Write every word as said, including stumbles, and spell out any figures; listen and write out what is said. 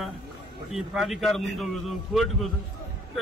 ಈ ಪ್ರಾಧಿಕಾರ ಮುಂದೆ ಹೋಗೋದು, ಕೋರ್ಟ್ಗೆ ಹೋಗೋದು.